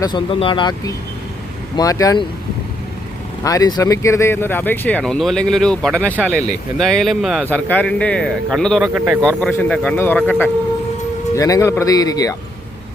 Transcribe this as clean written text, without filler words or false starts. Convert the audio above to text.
സ്വന്തം നാടാക്കി മാറ്റാൻ ആരും ശ്രമിക്കരുതേ എന്നൊരു അപേക്ഷയാണ്. ഒന്നുമല്ലെങ്കിൽ ഒരു പഠനശാലയല്ലേ. എന്തായാലും സർക്കാരിന്റെ കണ്ണു തുറക്കട്ടെ, കോർപ്പറേഷന്റെ കണ്ണു തുറക്കട്ടെ, ജനങ്ങൾ പ്രതികരിക്കുക.